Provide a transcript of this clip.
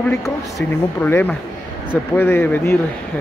Público sin ningún problema. Se puede venir.